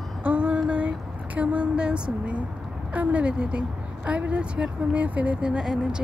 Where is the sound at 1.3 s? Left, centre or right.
Right.